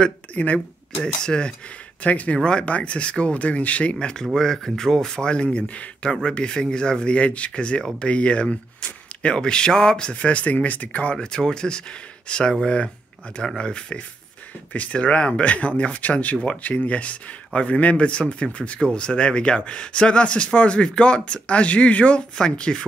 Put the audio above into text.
But, you know, it's takes me right back to school doing sheet metal work and drawer filing, and don't rub your fingers over the edge because it'll be sharp. It's the first thing Mr. Carter taught us. So I don't know if he's still around, but on the off chance you're watching, yes, I've remembered something from school. So there we go. So that's as far as we've got. As usual, thank you for